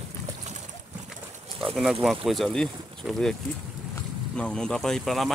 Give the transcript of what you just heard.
Tá vendo alguma coisa ali? Deixa eu ver aqui. Não, não dá pra ir pra lá mais.